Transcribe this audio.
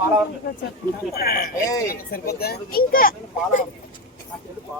ఇంకా.